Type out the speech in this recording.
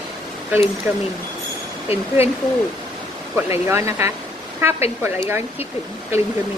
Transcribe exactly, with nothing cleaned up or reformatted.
กลินเคอร์มิน เป็นเพื่อนคู่ กรดไหลย้อนนะคะ ถ้าเป็นกรดไหลย้อนคิดถึงกลินเคอร์มิน